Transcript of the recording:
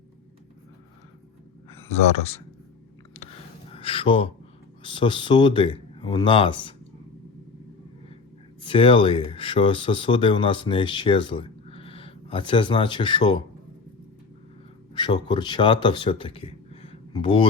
Зараз. Що сосуды у нас цілі, що сосуды у нас не исчезли. А це значить що? Що курчата все-таки будуть.